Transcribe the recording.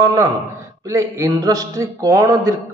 Non. ପିଲେ, industry କ'ଣ?